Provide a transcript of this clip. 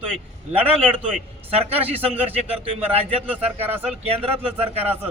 लढा लढतोय, सरकारशी संघर्ष करतोय. मग राज्यातलं सरकार असेल, केंद्रातलं सरकार असेल.